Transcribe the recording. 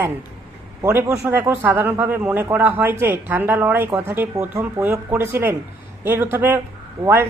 পরের প্রশ্ন দেখো, সাধারণভাবে মনে করা হয় যে ঠান্ডা লড়াই কথাটি প্রথম প্রয়োগ করেছিলেন। এর উত্তর হবে।